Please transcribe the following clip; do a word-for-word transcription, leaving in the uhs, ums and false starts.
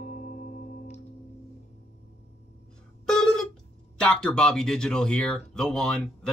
Doctor Bobby Digital here, the one, the